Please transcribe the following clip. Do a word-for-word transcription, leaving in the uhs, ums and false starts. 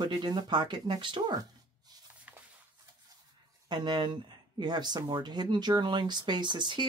Put it in the pocket next door. And then you have some more hidden journaling spaces here.